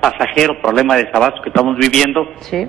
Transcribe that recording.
Pasajero problema de desabasto que estamos viviendo. Sí.